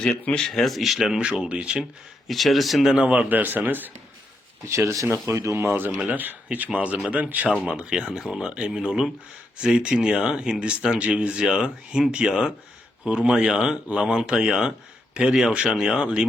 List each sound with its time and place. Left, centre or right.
0.0 s speech: centre
1.2 s speech: centre
1.8 s speech: centre
2.9 s a man's voice: right
5.0 s speech: right
6.1 s a man's voice: right
7.6 s speech: centre